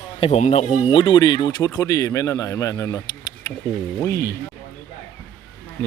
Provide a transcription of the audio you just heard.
ให้ผมนะโอ้โหดูดิดูชุดเขาดิไม่นั่นไหนแม่นั่นน่ะโอ้โห